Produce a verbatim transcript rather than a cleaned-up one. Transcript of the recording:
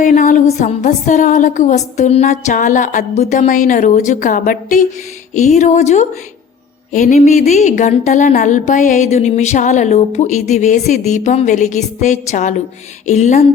నాలుగు సంవత్సరాలకు వస్తున్న చాలా అద్భుతమైన రోజు కాబట్టి ఈరోజు ఎనిమిది గంటల నలభై ఐదు నిమిషాల లోపు ఇది వేసి దీపం వెలిగిస్తే చాలు, ఇల్లంతా.